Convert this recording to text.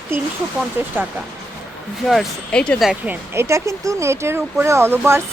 350 টাকা। ভিউয়ার্স, এইটা দেখেন, এটা কিন্তু নেটের উপরে অল ওভার।